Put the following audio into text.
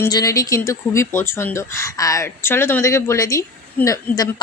তিনজনেরই কিন্তু খুবই পছন্দ। আর চলো তোমাদেরকে বলে দিই।